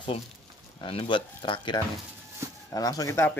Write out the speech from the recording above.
Nah, ini buat terakhiran nih. Nah, langsung kita.